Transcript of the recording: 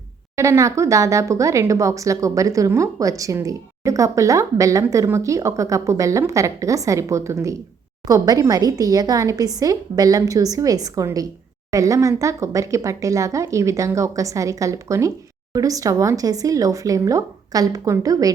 ఇక్కడ నాకు దాదాపుగా 2 బాక్సుల కొబ్బరి తురుము వచ్చింది. 2 కప్పుల బెల్లం తురుముకి 1 కప్పు బెల్లం కరెక్ట్గా సరిపోతుంది. కొబ్బరి మరీ తీయగా అనిపిస్తే బెల్లం చూసి వేసుకోండి. బెల్లం అంతా కొబ్బరికి పట్టేలాగా ఈ విధంగా ఒక్కసారి కలుపుకొని ఇప్పుడు స్టవ్ ఆన్ చేసి లో ఫ్లేమ్లో కలుపుకుంటూ వేడి.